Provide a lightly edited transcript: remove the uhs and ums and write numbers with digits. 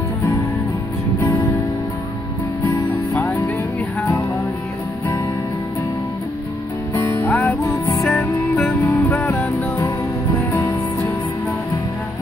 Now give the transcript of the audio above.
Turn or two. I'm fine, baby, how are you? I would send them, but I know that it's just not enough.